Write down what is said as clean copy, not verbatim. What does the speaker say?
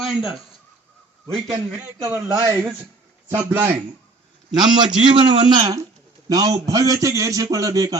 Remind us, we can make our lives sublime. ನಮ್ಮ ಜೀವನವನ್ನ ನಾವು ಭವ್ಯತೆಗೆ ಏರಿಸಿಕೊಳ್ಳಬೇಕಾ.